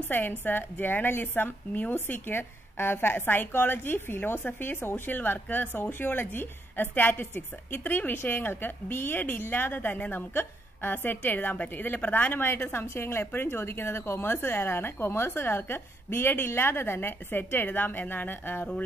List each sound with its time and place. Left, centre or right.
0.1 s a woman's voice: left